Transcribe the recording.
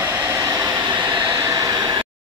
(no speech)